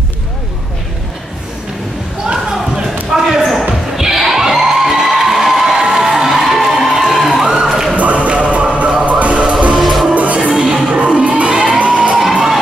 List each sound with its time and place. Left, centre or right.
2.2 s a sound: centre
3.9 s music: centre
7.6 s a sound: centre
7.9 s music: right
9.8 s music: centre
10.1 s music: right
10.4 s music: centre
10.9 s crowd: right
11.8 s music: right